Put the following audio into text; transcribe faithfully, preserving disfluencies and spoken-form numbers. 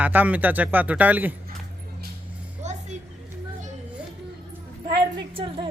आता मी त्या चकपा तुटावेल की. बाहेर निघ, चल.